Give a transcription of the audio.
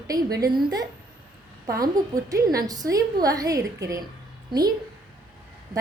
விழுந்த பாம்பு புற்றில் நான் சுயம்புவாக இருக்கிறேன். நீ.